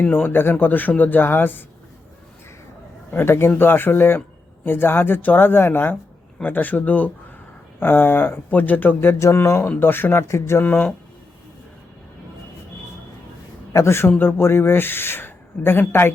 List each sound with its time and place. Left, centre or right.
0.0 s speech: left
3.1 s a man's voice: left
10.6 s speech: left
13.7 s a man's voice: left